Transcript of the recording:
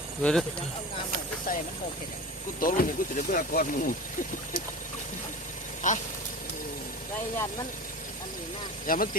เดี๋ยว เอางามใหม่ไปใส่มันหกเห็น กูตกลงนี่กูจะได้เมื่อก่อนหมู่ ฮะ ใจยันมันอันนี้นะ อย่ามัน